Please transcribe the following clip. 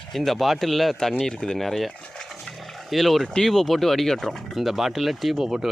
இந்த பாட்டிலில் தண்ணி இருக்குது நிறைய. இதில் ஒரு டியூப்பை போட்டு வடிகட்டுறோம். இந்த பாட்டிலில் டியூப்பை போட்டு.